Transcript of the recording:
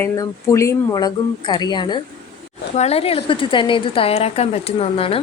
പുളിയും മുളകും കറിയാണ്. വളരെ എളുപ്പത്തിൽ തന്നെ ഇത് തയ്യാറാക്കാൻ പറ്റുന്ന ഒന്നാണ്.